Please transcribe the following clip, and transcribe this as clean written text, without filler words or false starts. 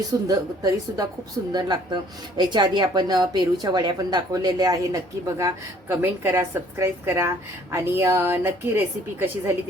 सुंदर तरीसुद्धा खूप सुंदर लागतं. याच्या आधी आपण पेरूच्या वड्या पण दाखवलेल्या आहे. नक्की बघा, कमेंट करा, सबस्क्राईब करा आणि नक्की रेसिपी कशी झाली.